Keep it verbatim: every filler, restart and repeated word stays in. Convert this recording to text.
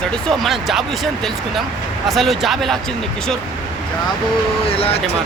So మనం job విషయం తెలుసుకుందాం. అసలు జాబ్ ఎలా వచ్చింది కిషోర్? జాబు ఎలా? అంటే.